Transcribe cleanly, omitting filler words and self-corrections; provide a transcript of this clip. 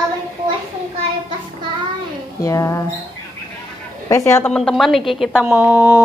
Kue sing kaya pas kae. Ya. Wes ya teman-teman, iki kita mau.